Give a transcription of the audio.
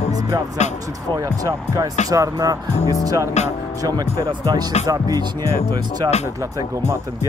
Sprawdzam, czy twoja czapka jest czarna. Jest czarna, ziomek, teraz daj się zabić. Nie, to jest czarne, dlatego ma ten